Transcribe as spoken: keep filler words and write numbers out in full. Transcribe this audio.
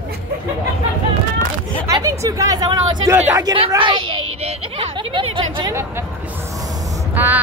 I think two guys. I want all attention. Did I get it right? Yeah, you did. Yeah, give me the attention. Uh,